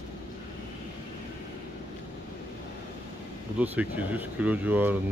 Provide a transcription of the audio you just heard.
Bu da 800 kilo civarında.